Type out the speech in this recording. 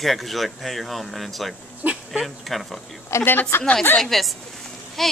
Yeah, because you're like, hey, you're home, and it's like, and kind of fuck you. And then it's, no, it's like this.